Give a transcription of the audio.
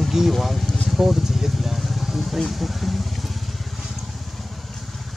Wangi, wangi, ko de jiyet la.